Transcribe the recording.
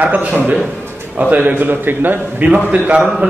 কথা শুনবে? অতএব এগুলো ঠিক নয়। বিভক্তির কারণ।